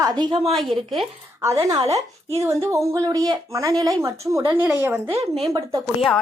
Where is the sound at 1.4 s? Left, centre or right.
Right.